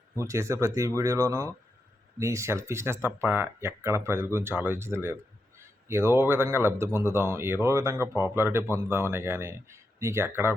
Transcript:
నువ్వు చేసే ప్రతి వీడియోలోనూ నీ సెల్ఫిష్నెస్ తప్ప ఎక్కడ ప్రజల గురించి ఆలోచించడం లేదు. ఏదో విధంగా లబ్ధి పొందుదాం, ఏదో విధంగా పాపులారిటీ పొందుదామని కానీ నీకు ఎక్కడా.